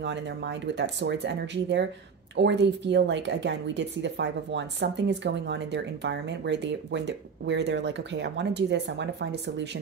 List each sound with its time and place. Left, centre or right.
0.0 s speech: right